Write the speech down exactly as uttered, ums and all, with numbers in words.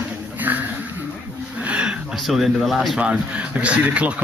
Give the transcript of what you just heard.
I saw the end of the last round. I could see the clock.